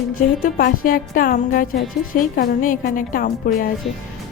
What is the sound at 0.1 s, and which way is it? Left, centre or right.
A woman's voice, left.